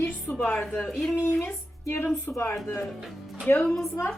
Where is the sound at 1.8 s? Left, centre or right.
Left.